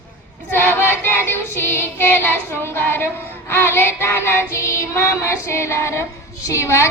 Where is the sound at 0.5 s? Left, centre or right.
Left.